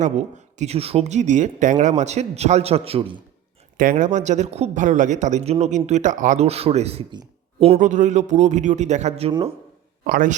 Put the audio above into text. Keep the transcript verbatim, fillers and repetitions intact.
বানাবো কিছু সবজি দিয়ে ট্যাংরা মাছের ঝাল চচ্চড়ি। ট্যাংরা মাছ যাদের খুব ভালো লাগে তাদের জন্য কিন্তু এটা আদর্শ রেসিপি। অনুরোধ রইল পুরো ভিডিওটি দেখার জন্য। আড়াইশো।